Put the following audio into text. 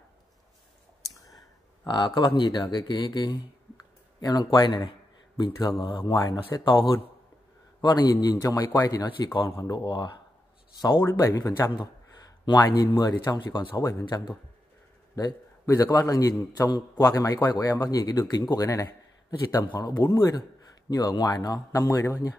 Các bác nhìn ở cái em đang quay này này, bình thường ở ngoài nó sẽ to hơn. Các bác đang nhìn trong máy quay thì nó chỉ còn khoảng độ 6 đến 70% thôi. Ngoài nhìn 10 thì trong chỉ còn 6-7% thôi. Đấy, bây giờ các bác đang nhìn trong qua cái máy quay của em, bác nhìn cái đường kính của cái này này, nó chỉ tầm khoảng độ 40 thôi, nhưng ở ngoài nó 50 đấy bác nhé.